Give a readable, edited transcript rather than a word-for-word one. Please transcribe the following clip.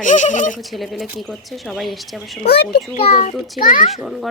আর এখানে দেখো ছেলেপেলে কী করছে, সবাই এসছে আমার সঙ্গে। প্রচুর রোদ্দুর ছিল, ভীষণ।